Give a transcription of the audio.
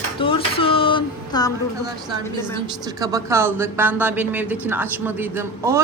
Dursun. Tamam, durdu. Arkadaşlar, biz dün çıtır kabak aldık. Ben daha benim evdekini açmadıydım. O